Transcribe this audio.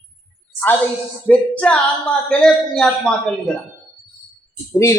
அதை பெற்ற ஆன்மாக்களே புண்ணியாத்மாக்கள்ங்கிறான். புரியல?